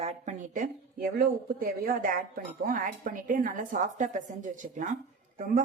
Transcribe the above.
Add பண்ணிட்டு எவ்வளோ உப்பு தேவையோ அதை ஆட் பண்ணிப்போம். ஆட் பண்ணிட்டு நல்லா சாஃப்டாக பிசைஞ்சு வச்சுக்கலாம். ரொம்ப